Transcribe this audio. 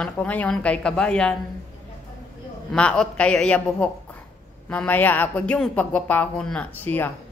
Ako ngayon kay Kabayan. Maot kayo iya buhok. Mamaya ako yung pagwapahon na siya.